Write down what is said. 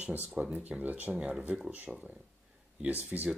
Składnikiem leczenia rwy kulszowej jest fizjoterapia.